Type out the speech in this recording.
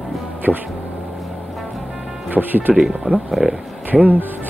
居室でいいのかな、建